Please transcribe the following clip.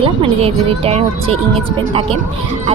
মানে যে রিটায়ার হচ্ছে এঙ্গেজমেন্ট তাকে। আর।